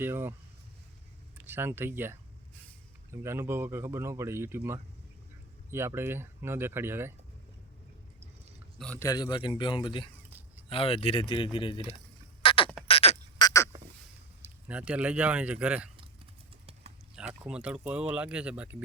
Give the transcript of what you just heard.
શાંત થઈ ગયા, કેમ કે અનુભવ વગર ખબર ન પડે યુટ્યુબમાં, એ આપણે ન દેખાડી શકાય. તો અત્યારે જે બાકીની ભેહું બધી આવે ધીરે ધીરે ધીરે ધીરે, ને અત્યારે લઈ જવાની છે ઘરે. આખુંમાં તડકો એવો લાગે છે બાકી.